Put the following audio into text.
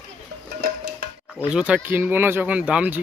অযথা কিনবো না যখন দাম।